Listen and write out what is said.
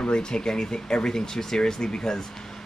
Really take everything too seriously because